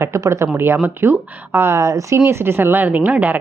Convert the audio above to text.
கட்டுப்படுத்த முடியாமல் Q. Senior சிட்டிசன்லாம் இருந்தீங்கன்னா.